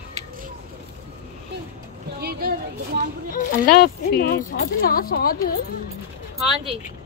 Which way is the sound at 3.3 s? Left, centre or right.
Left.